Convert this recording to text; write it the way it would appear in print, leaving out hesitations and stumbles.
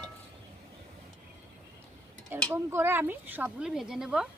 এরকম করে আমি সবগুলি ভেজে নেব।